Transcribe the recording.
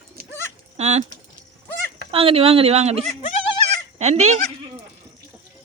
ஆ, வாங்கடி வாங்கடி வாங்கடி. ஏண்டி?